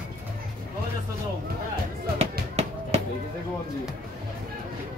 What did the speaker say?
Come sto tronco, dai. 10 secondi.